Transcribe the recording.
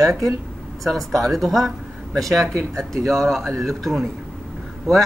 مشاكل سنستعرضها، مشاكل التجارة الإلكترونية.